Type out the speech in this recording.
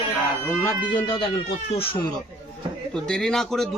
আর ওড়নার ডিজাইনটাও দেখেন কত সুন্দর। তো দেরি না করে।